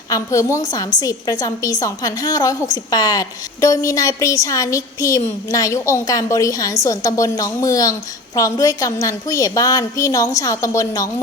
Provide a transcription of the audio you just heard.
อำเภอม่วง 30 ประจำปี 2568 โดยมีนายปรีชานิกพิมพ์ นายกองค์การบริหารส่วนตำบลหนองเมือง พร้อมด้วยกำนันผู้ใหญ่บ้านพี่น้องชาวตำบลหนอง